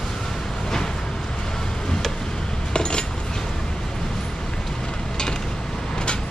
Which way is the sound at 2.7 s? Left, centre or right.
Left.